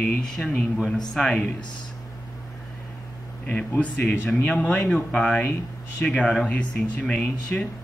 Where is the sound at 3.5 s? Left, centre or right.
Centre.